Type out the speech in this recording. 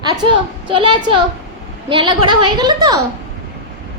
আছো, চলে আছো। মেলা ঘোরা হয়ে গেল তো?